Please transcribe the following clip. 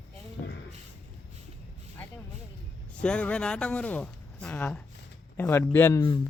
શેરુભાઈ આટા મારવો. હા, એમાં બેન.